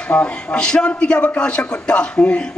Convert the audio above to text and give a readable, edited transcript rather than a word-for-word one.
ವಿಶ್ರಾಂತಿಗೆ ಅವಕಾಶ ಕೊಟ್ಟ.